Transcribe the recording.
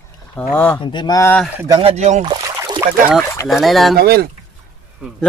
Oo. Hindi magangad yung taga. Oh, alalay lang. Kawil.